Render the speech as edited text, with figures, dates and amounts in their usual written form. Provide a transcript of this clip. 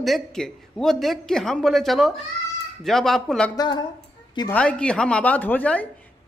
वो देख के हम बोले चलो, जब आपको लगता है कि भाई कि हम आबाद हो जाए।